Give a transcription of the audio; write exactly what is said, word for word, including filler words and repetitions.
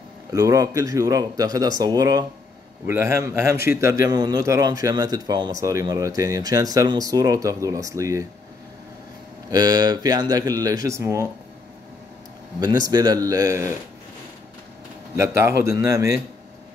الأوراق كل شيء أوراق بتاخذها صورها، وبالاهم اهم شيء الترجمة والنوترة مشان ما تدفعوا مصاري مرة ثانية، مشان تسلموا الصورة وتاخذوا الأصلية. آه، في عندك شو اسمه بالنسبة لل للتعهد النامي.